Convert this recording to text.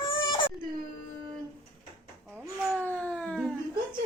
ও মা।